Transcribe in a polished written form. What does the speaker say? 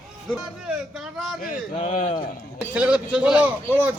ছেলেগুলো পিছনে। বলো বলো।